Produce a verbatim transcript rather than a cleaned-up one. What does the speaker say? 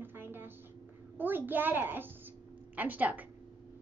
Find us. Or get us. I'm stuck.